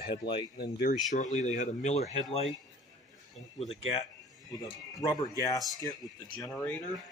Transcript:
Headlight. And then very shortly they had a Miller headlight with a rubber gasket with the generator.